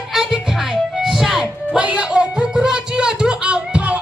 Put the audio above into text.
Edi kan, hwɛ, wɔyɛ Okukuro Duodu Ampɔn.